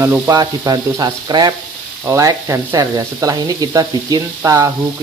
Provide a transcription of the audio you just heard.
Jangan lupa dibantu subscribe, like, dan share ya. Setelah ini kita bikin tahu.